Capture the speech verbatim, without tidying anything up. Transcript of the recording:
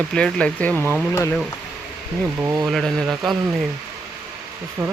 ప్లేట్లు అయితే మామూలుగా లేవు, బోలెడన్ని రకాలు ఉన్నాయి చూస్తున్నారా.